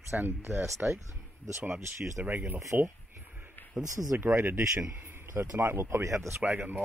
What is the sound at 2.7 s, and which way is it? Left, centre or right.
Speech, right.